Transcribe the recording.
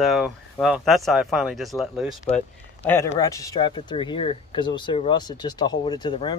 That side finally just let loose, but I had to ratchet strap it through here because it was so rusted just to hold it to the rim.